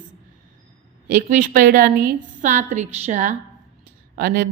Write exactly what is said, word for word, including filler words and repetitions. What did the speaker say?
એકવીસ પૈડાની સાત રિક્ષા અને.